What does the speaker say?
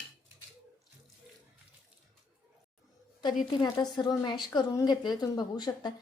तर इथे मी आता सर्व मॅश करून घेतले, तुम्ही बघू शकता.